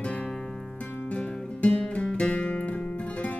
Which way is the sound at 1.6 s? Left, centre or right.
Left.